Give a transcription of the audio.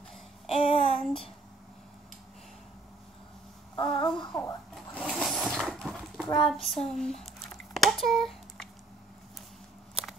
And hold on. Grab some water.